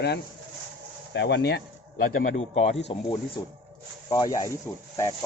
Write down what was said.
ราะฉะนั้น แต่วันนี้เราจะมาดูกอที่สมบูรณ์ที่สุด กอใหญ่ที่สุดแตกก